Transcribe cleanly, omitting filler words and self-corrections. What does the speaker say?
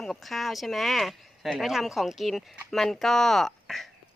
ำกับข้าวใช่ไหม ใช่แล้ว ไม่ทำของกินมันก็